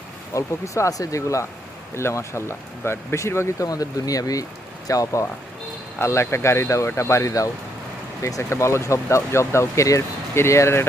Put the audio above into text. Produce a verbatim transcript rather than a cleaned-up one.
অল্প কিছু আছে যেগুলা ইল্লা মাশাল্লাহ, বাট বেশিরভাগই তো আমাদের দুনিয়াবি চাওয়া পাওয়া। আল্লাহ একটা গাড়ি দাও, একটা বাড়ি দাও, ঠিক আছে, একটা ভালো জব দাও, জব দাও, কেরিয়ার কেরিয়ারের একটা।